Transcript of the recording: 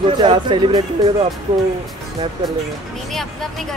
सोचा आप सेलिब्रेट करेंगे तो आपको स्नैप कर लेंगे। नहीं, अपने अपने घर।